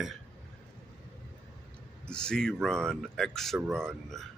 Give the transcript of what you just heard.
Xeron, Xeron.